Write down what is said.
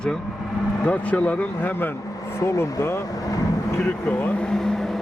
Datçaların hemen solunda Kiriko var.